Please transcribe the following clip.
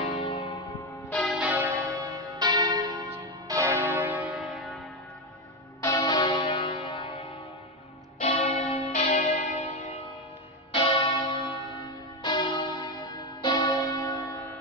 (no speech)